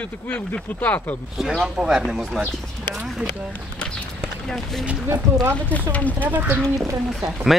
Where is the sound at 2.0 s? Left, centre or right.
Centre.